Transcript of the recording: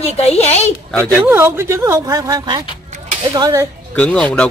Gì kỹ vậy? Cái trứng không? Cái trứng không? Khoan khoan khoan. Để coi đi. Cứng không? Đâu.